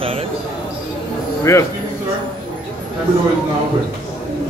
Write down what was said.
Yes. Excuse me, sir. Every door is now open.